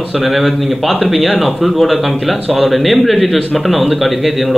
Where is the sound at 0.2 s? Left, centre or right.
Centre.